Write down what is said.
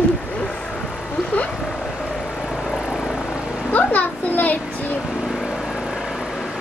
Do nas leci.